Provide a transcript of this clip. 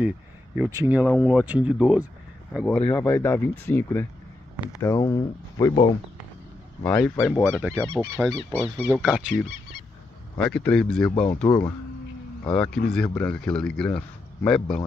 Eu tinha lá um lotinho de 12, agora já vai dar 25, né? Então, foi bom. Vai embora. Daqui a pouco posso fazer o catiro. Olha que três bezerros bom, turma. Olha que bezerro branco aquele ali, granfo. Mas é bom.